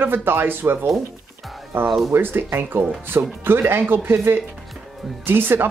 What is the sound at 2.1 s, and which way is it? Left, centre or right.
Speech, right.